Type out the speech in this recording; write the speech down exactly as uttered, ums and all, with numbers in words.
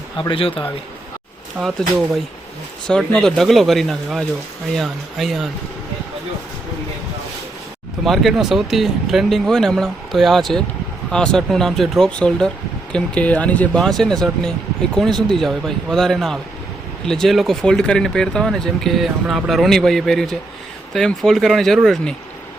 આપણે જોતા આવી. આ તો જો ભાઈ, શર્ટનો તો ઢગલો કરી નાખ્યો. આ જો, અહીંયા ને અહીંયા ને. તો માર્કેટમાં સૌથી ટ્રેન્ડિંગ હોય ને હમણાં, તો એ આ છે. આ શર્ટનું નામ છે ડ્રોપ શોલ્ડર, કેમ કે આની જે બાં છે ને શર્ટની, એ કોણી સુધી જ આવે ભાઈ, વધારે ના આવે. એટલે જે લોકો ફોલ્ડ કરીને પહેરતા હોય ને, જેમ કે હમણાં આપણા રોનીભાઈએ પહેર્યું છે, તો એમ ફોલ્ડ કરવાની જરૂર જ નહીં.